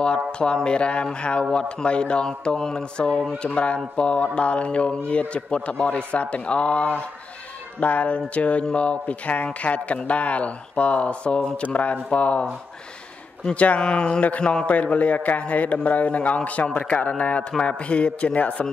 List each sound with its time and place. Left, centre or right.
0.3 s speech: centre
14.7 s speech: left